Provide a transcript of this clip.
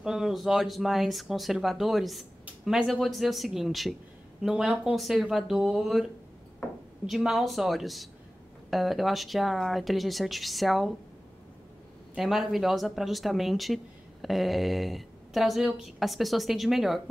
Com os olhos mais conservadores, mas eu vou dizer o seguinte: não é um conservador de maus olhos. Eu acho que a inteligência artificial é maravilhosa para justamente trazer o que as pessoas têm de melhor.